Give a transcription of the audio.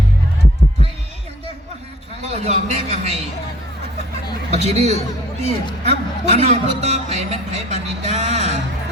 ใครอย่างจะว่าหาขาย ก็ยอมแน่ก็ให้บักชีดื้อ ที่อ้ำ เอาน้องพูดต่อไปแม่นไผบานิจ้า